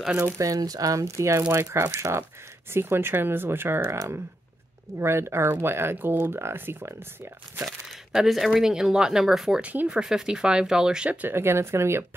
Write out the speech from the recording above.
Unopened DIY craft shop sequin trims, which are red or white, gold sequins. Yeah, so that is everything in lot number 14 for $55 shipped. Again, it's going to be a